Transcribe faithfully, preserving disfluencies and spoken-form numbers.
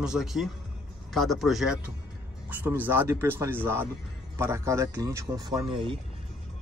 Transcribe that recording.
Aqui cada projeto customizado e personalizado para cada cliente, conforme aí.